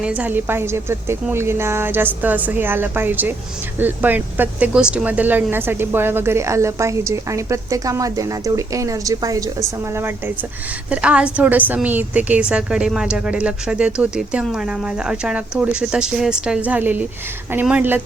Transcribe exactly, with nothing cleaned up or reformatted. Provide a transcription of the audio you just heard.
झाली पाहिजे, प्रत्येक मुलगींना जास्त असं हे आलं पाहिजे, पण प्रत्येक गोष्टीमध्ये लढण्यासाठी बळ वगैरे आलं पाहिजे आणि प्रत्येकामध्ये ना तेवढी एनर्जी पाहिजे असं मला वाटायचं. तर आज थोडंसं मी ते केसाकडे माझ्याकडे लक्ष देत होती, तेव्हा ना मला अचानक थोडीशी तशी हेअरस्टाईल झालेली आणि म्हटलं.